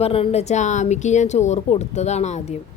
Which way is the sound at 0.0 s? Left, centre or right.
Left.